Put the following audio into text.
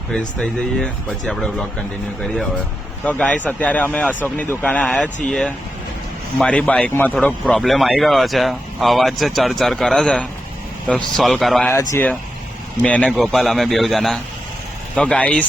Fresh થઈ જઈએ, પછી આપણે વ્લોગ કન્ટિન્યુ કરીએ હવે. તો ગાઈસ, અત્યારે અમે અશોકની દુકાને આવ્યા છીએ. મારી બાઇકમાં થોડોક પ્રોબ્લેમ આવી ગયો છે, અવાજ છે ચર ચર કરે છે, તો સોલ્વ કરવા આવ્યા છીએ મેં ને ગોપાલ, અમે બેવ જણા. તો ગાઈસ.